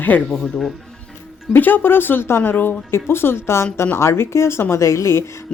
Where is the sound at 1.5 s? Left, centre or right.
Left.